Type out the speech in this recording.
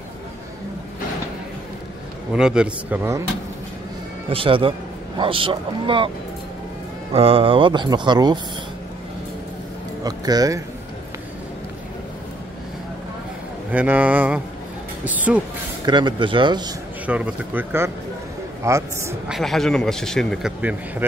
ونودلز كمان. إيش هذا؟ ما شاء الله، واضح انه خروف. Okay، هنا ال soup، كريمة دجاج، شوربة كويكر، عدس. أحلى حاجة انه مغششيني كاتبين.